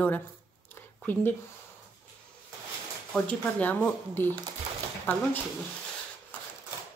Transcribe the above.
Quindi oggi parliamo di palloncini.